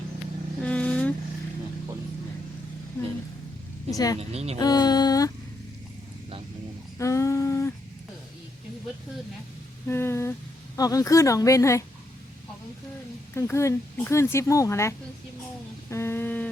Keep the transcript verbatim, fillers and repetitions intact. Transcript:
อืม นี่คนนี่นี่ ไม่ใช่ นี่นี่ เออ หลังหู เออ เอออีกจนเบิดคืนนะ เออออกกลางคืนออกเว้นเลย ออกกลางคืน กลางคืนกลางคืนสิบโมงอะไร คืนสิบโมง เออ